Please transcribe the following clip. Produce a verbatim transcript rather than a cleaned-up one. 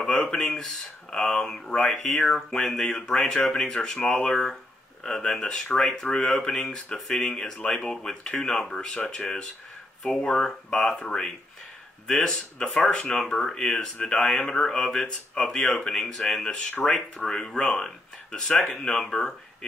Of openings um, right here. When the branch openings are smaller uh, than the straight through openings, the fitting is labeled with two numbers such as four by three. This, the first number is the diameter of its of the openings and the straight through run. The second number